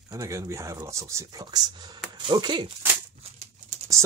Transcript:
And again, we have lots of Ziplocs. Okay.